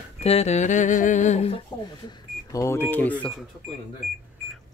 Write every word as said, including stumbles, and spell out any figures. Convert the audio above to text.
따라란. 어, 느낌 있어. 지금 찾고 있는데.